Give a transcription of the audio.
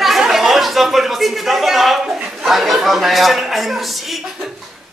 Orangensaft wollte was zum Knabbern haben. Danke, Frau Meier. Eine Musik.